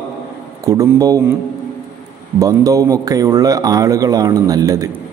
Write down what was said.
കുടുംബവും ബന്ധവുമൊക്കെയുള്ള ആളുകളാണ് നല്ലത്.